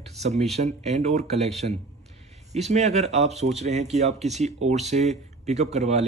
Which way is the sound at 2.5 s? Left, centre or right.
Right.